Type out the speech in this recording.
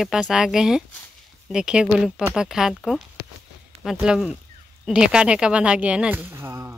के पास आ गए हैं। देखिए गोलू पापा खाद को मतलब ढेका ढेका बंधा गया है ना जी। हाँ।